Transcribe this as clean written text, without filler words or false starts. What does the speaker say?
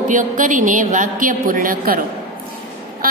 ઉપયોગ કરીને વાક્ય પૂર્ણ કરો.